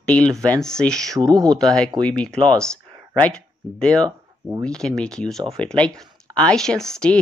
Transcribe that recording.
Till when से शुरू होता है कोई भी clause, right, there we can make use of it. Like I shall stay.